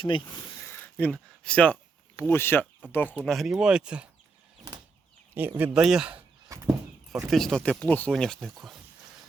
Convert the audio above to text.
Він, вся площа даху нагрівається і віддає фактично тепло соняшнику.